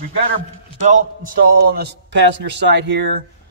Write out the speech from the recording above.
We've got our belt installed on this passenger side here.